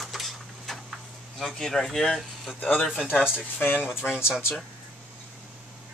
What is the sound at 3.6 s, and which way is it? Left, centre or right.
Speech, left.